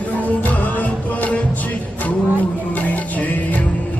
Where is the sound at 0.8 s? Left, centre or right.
Left.